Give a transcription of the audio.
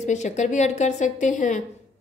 इसमें शक्कर भी ऐड कर सकते हैं।